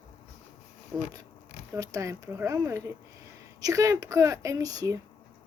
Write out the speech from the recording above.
От. Вертаємо програму і чекаємо, поки MSI.